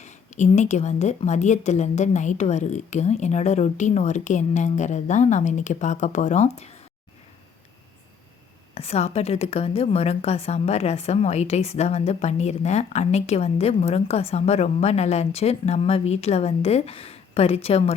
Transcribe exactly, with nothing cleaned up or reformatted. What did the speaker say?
இன்றைக்கி வந்து மதியத்துலேருந்து நைட்டு வரைக்கும் என்னோடய ரொட்டீன் ஒர்க் என்னங்கிறது தான் நாம் இன்றைக்கி பார்க்க போகிறோம். சாப்பிட்றதுக்கு வந்து முருங்கைக்காய் சாம்பார், ரசம், ஒயிட் ரைஸ் தான் வந்து பண்ணியிருந்தேன். அன்னைக்கு வந்து முருங்கைக்காய் சாம்பார் ரொம்ப நல்லா இருந்துச்சு. நம்ம வீட்டில் வந்து பறித்த முரு.